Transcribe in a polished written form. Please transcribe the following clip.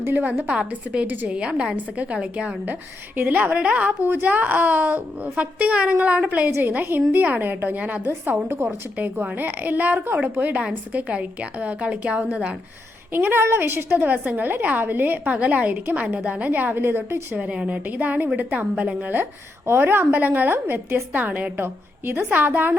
ഇതിൽ വന്ന് പാർട്ടിസിപ്പേറ്റ് ചെയ്യാം, ഡാൻസൊക്കെ കളിക്കാറുണ്ട്. ഇതിൽ അവരുടെ ആ പൂജ ഭക്തി ഗാനങ്ങളാണ് പ്ലേ ചെയ്യുന്നത്. ഹിന്ദിയാണ് കേട്ടോ, ഞാനത് സൗണ്ട് കുറച്ചിട്ടേക്കുവാണ്. എല്ലാവർക്കും അവിടെ പോയി ഡാൻസൊക്കെ കളിക്കാവുന്നതാണ്. ഇങ്ങനെയുള്ള വിശിഷ്ട ദിവസങ്ങളിൽ രാവിലെ പകലായിരിക്കും അന്നദാനം, രാവിലെ തൊട്ട് ഉച്ചവരെയാണ് കേട്ടോ. ഇതാണ് ഇവിടുത്തെ അമ്പലങ്ങൾ. ഓരോ അമ്പലങ്ങളും വ്യത്യസ്തമാണ് കേട്ടോ. ഇത് സാധാരണ.